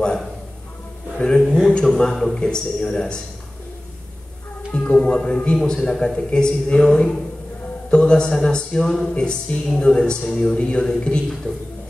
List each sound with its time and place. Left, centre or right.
0.0 s speech: centre
1.7 s a sound: centre
2.3 s speech: centre
4.7 s a woman's voice: left